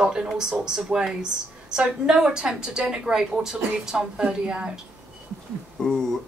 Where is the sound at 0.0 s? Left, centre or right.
Centre.